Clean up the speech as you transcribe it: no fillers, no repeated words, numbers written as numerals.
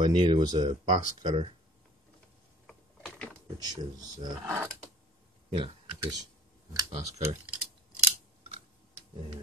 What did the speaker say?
I needed was a box cutter, which is, you know, I guess box cutter. And